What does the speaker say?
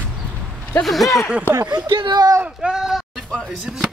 That's a bear! Get out! Is it this?